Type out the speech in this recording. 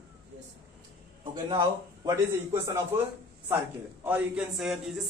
Yes. Okay, now what is the equation of a circle? Or you can say it is a